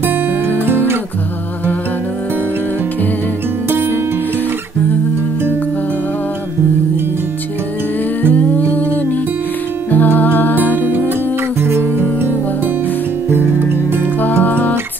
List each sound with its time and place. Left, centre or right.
0.0 s music: right
8.2 s humming: left
9.8 s music: left
11.6 s music: right
14.4 s music: left